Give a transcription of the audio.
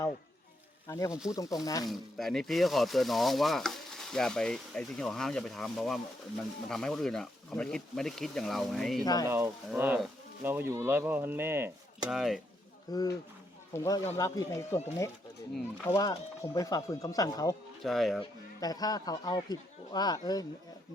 อันนี้ผมพูดตรงๆนะ แต่อันนี้พี่ก็ขอเตือนน้องว่า อย่าไปไอ้สิ่งที่เขาห้ามอย่าไปทำเพราะว่ามันทำให้คนอื่นอ่ะเขาไม่ได้คิดอย่างเราไง คิดเหมือนเราว่าเรามาอยู่ร้อยพ่อพันแม่ ใช่ คือผมก็ยอมรับผิดในส่วนตรงนี้ อืม เพราะว่าผมไปฝ่าฝืนคำสั่งเขา ใช่ครับ แต่ถ้าเขาเอาผิดว่า เอ้ย